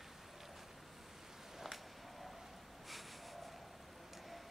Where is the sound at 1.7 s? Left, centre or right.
Centre.